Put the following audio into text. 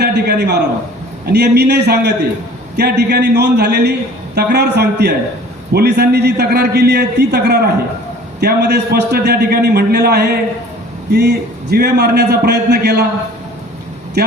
त्या ठिकाणी मारावा. आणि हे मी नाही सांगत आहे, त्या ठिकाणी नोंद झालेली तक्रार सांगती आहे. पोलिसांनी जी तक्रार केली आहे ती तक्रार आहे. त्यामध्ये स्पष्ट त्या ठिकाणी म्हटलेलं आहे की जीवे मारण्याचा प्रयत्न केला. त्या.